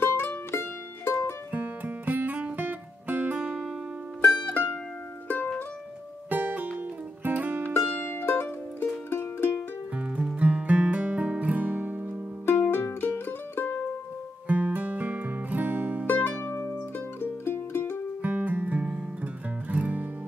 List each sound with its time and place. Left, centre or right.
0.0 s music: left
1.5 s music: right
4.3 s music: left
6.3 s music: right
8.2 s music: left
9.9 s music: right
12.4 s music: left
14.5 s music: right
16.1 s music: left
18.2 s music: right